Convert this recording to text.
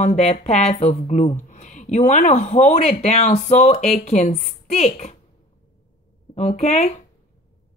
On that path of glue. You want to hold it down so it can stick. Okay?